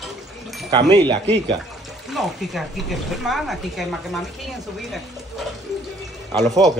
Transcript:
Camila, Kika. No, Kika es su hermana, Kika es más que Mami King en su vida. A los foques.